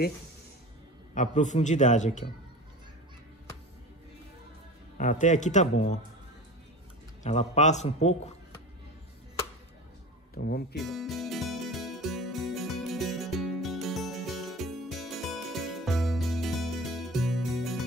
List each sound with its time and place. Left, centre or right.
1.1 s a man's voice: left
4.9 s a man's voice: left
7.2 s a man's voice: left
10.3 s speech: left
10.8 s music: centre